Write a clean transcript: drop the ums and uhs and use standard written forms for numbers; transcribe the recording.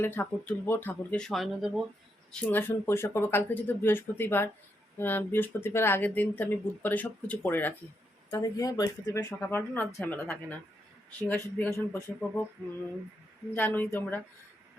ঠাকুর তুলবো, ঠাকুরকে শয়ন দেবো, সিংহাসন পরিষ্কার করবো। কালকে যেহেতু বৃহস্পতিবার, বৃহস্পতিবার আগের দিন তো আমি বুধবারে সব কিছু করে রাখি, তাতে কী হয় বৃহস্পতিবার সকালবেলাটা না ঝামেলা থাকে না। সিংহাসন ফিংহাসন পরিষ্কার করবো, জানোই তোমরা।